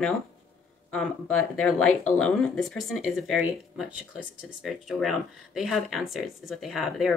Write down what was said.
know. But their light alone, this person is very much close to the spiritual realm. They have answers is what they have. They are